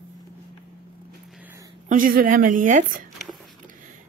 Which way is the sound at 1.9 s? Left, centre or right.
Right.